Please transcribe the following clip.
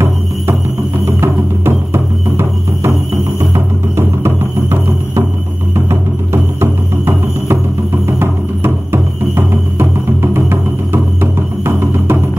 (no speech)